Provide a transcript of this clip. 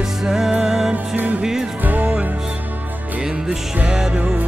Listen to his voice in the shadow.